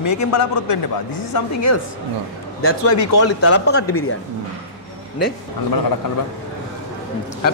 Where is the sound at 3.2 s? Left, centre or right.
Left.